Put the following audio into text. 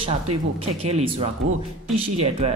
ရှာတွေ့ဖို့ခက်ခဲလေဆိုတာကိုသိရှိတဲ့အတွက်။